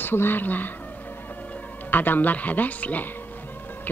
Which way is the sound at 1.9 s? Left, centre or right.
Left.